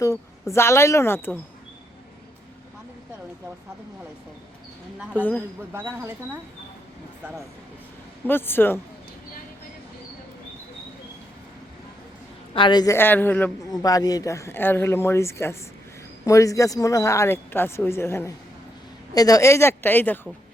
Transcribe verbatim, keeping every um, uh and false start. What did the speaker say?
তো জ্বালাইলো না তো। বুঝছো? আর এই যে এর হইলো বাড়ি, এটা এর হইলো মরিচ গাছ। মরিচ গাছ মনে হয় আরেকটা আছে ওই যে ওখানে। এই দেখো, এই যে একটা, এই দেখো।